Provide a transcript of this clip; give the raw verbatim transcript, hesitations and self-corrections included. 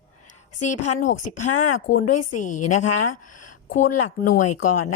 สี่พันหกสิบห้า คูณด้วย สี่ นะคะ คูณหลักหน่วยก่อน